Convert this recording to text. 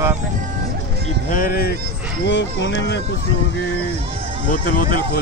इधर वो कोने में कुछ लोग बोतल वोतल खोल।